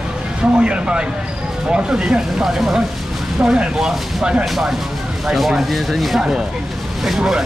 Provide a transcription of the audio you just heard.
双方一200，我这几天200，200块，到200，100 200。小平今天生意不错。